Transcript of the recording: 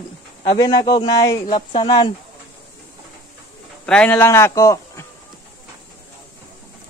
Abi na ko naay lapsanan. Try na lang nako.